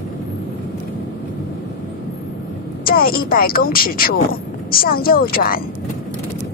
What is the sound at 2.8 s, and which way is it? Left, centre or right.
Speech, left.